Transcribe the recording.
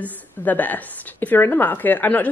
The best. If you're in the market, I'm not just